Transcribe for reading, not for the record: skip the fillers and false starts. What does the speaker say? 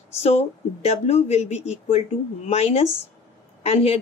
So W will be equal to minus, and here